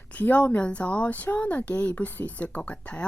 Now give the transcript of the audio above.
귀여우면서 시원하게 입을 수 있을 것 같아요.